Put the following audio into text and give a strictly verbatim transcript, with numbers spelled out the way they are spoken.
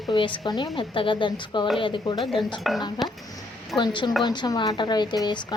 వేసుకొని మెత్తగా దంచుకోవాలి. అది కూడా దంచుకున్నాక కొంచెం కొంచెం వాటర్ అయితే వేసుకొని.